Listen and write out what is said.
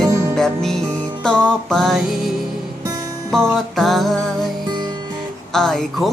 แบบนี้ต่อไป บ่ตาย อ้ายคง